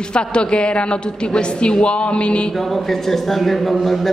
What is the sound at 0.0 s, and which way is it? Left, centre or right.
A woman's voice, left.